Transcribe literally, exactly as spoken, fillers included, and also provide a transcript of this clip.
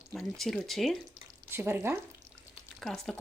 మంచి రుచి. చివరిగా కాస్త.